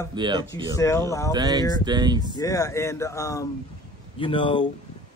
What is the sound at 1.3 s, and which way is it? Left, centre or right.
Speech, centre.